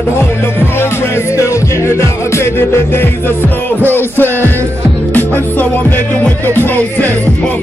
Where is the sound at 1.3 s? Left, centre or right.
Left.